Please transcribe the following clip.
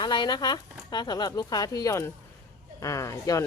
อะไรนะคะ ถ้าสำหรับลูกค้าที่หย่อน